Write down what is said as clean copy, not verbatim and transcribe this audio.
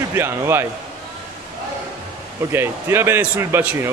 Piano, vai. Ok, tira bene sul bacino.